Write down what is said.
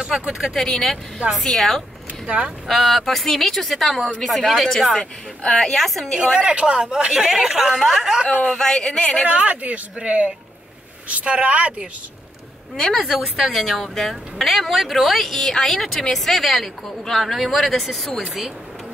Pa kod Katarine, Ciel. Da. Pa snimit ću se tamo, mislim, vidjet će se. Ja sam... Ide reklama. Ide reklama, ovaj, ne, Šta radiš, bre? Šta radiš? Nema zaustavljanja ovde. Ne, moj broj, a inače mi je sve veliko, uglavnom, i mora da se suzi.